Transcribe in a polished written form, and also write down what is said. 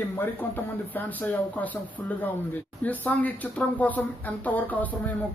మరికొంతమంది ఫ్యాన్స్ అయ్యే అవకాశం ఫుల్ గా ఉంది. ఈ సాంగ్ ఈ చిత్రం కోసం ఎంతవరకు అవసరమేమో.